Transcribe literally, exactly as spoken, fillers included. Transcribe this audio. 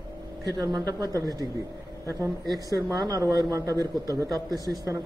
থেটার মানটা পঁয়তাল্লিশ ডিগ্রি। এখন এক্স এর মান আর ওয়াই এর মানটা বের করতে হবে। কার্তেসীয় স্থানাঙ্ক।